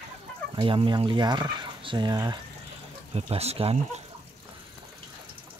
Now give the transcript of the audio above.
Ayam yang liar saya bebaskan.